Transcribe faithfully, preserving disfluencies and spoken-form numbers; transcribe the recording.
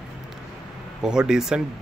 बहुत डिसेंट।